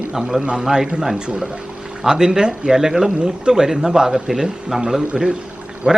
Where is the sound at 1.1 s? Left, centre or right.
Right.